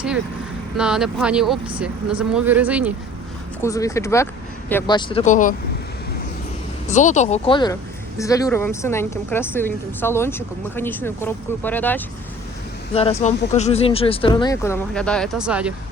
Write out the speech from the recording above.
Civic на непоганій оптиці, на зимовій резині, в кузові хетчбек, як бачите, такого золотого кольору, з велюровим синеньким, красивеньким салончиком, механічною коробкою передач. Зараз вам покажу з іншої сторони, як вона виглядає та ззаді.